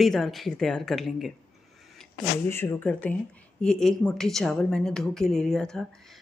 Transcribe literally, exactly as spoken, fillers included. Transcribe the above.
दार खीर तैयार कर लेंगे। तो आइए शुरू करते हैं। ये एक मुट्ठी चावल मैंने धो के ले लिया था।